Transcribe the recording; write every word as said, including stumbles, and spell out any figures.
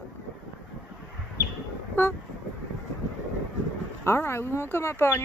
Huh? All right, we won't come up on you.